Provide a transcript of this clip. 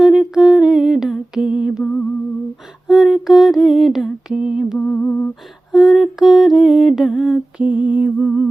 আর কারে ডাকিব, আর কারে ডাকিব, আর কারে ডাকিব।